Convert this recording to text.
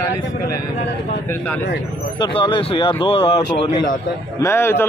43 यार, 2000 तो नहीं। मैं चलो।